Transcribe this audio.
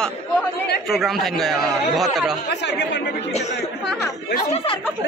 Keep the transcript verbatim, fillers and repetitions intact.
Programme था इनका यार, बहुत तगड़ा।